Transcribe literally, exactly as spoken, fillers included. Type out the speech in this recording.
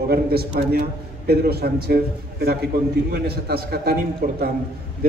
Govern d'Espanya, Pedro Sánchez, per a que continuen aquesta tasca tan important.